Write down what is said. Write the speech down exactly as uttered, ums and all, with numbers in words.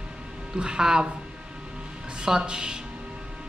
To have such.